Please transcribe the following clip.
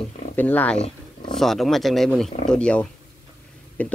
เป็นลายสอดออกมาจากไหนบุนี่ ตัวเดียว เป็น